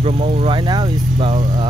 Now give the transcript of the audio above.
Bromo right now is about